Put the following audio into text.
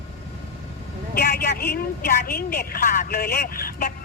อย่าทิ้ง อย่าทิ้งเด็ดขาดเลยเลขแบบ